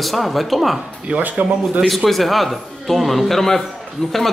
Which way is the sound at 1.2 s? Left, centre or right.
Right.